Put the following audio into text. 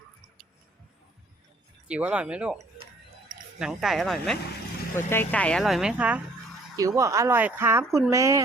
จิ๋วอร่อยไหมลูก หนังไก่อร่อยไหมหัวใจไก่อร่อยไหมคะ จิ๋วบอกอร่อยครับคุณแม่